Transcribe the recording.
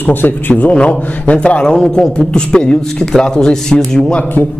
Consecutivos ou não, entrarão no cômputo dos períodos que tratam os incisos de 1 a 5.